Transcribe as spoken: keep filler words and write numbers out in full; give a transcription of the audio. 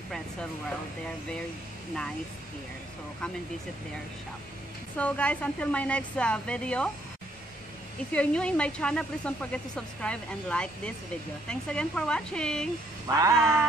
Pretzel World. They are very nice here. So come and visit their shop. So guys, until my next uh, video, if you're new in my channel, please don't forget to subscribe and like this video. Thanks again for watching. Bye!